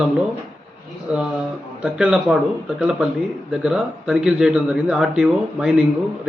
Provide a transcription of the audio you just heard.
మండలంలో తక్కెళ్లపల్లి దగ్గర తనిఖీలు చేయడం జరిగింది. RTO, mining,